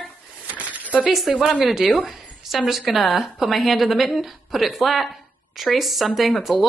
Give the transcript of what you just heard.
But basically what I'm gonna do is I'm just gonna put my hand in the mitten, put it flat, trace something that's a little